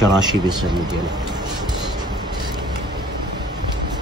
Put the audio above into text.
شراشيب يصير موديله.